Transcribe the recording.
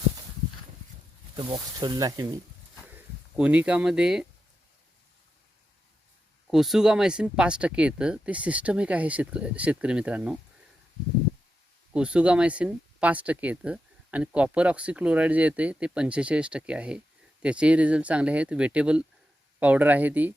तो बॉक्स ठेवलेला आहे मी. कोनिकामध्ये कोसुगामायसिन 5% येतं, ते सिस्टमिक आहे शेतकरी मित्रांनो. कोसुगामायसिन 5% येतं आणि कॉपर ऑक्सिक्लोराईड जे येते ते 45% आहे. त्याचेही रिझल्ट चांगले आहेत. वेटेबल पावडर आहे ती.